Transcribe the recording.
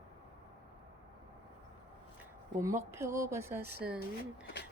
원목 표고버섯은